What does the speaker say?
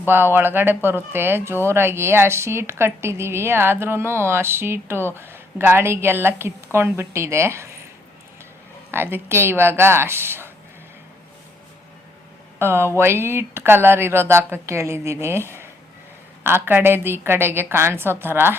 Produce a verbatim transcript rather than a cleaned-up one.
ಬ ಒಳಗಡೆ ಬರುತ್ತೆ ಜೋರಾಗಿ. ಆ ಶೀಟ್ ಕಟ್ಟಿದ್ದೀವಿ, ಆದ್ರೂ ಆ ಶೀಟು ಗಾಳಿಗೆಲ್ಲ ಕಿತ್ಕೊಂಡು ಬಿಟ್ಟಿದೆ. ಅದಕ್ಕೆ ಇವಾಗ ವೈಟ್ ಕಲರ್ ಇರೋದು ಹಾಕಕ್ಕೆ ಹೇಳಿದ್ದೀನಿ, ಆ ಕಡೆದು ಈ ಕಡೆಗೆ ಕಾಣಿಸೋ ಥರ.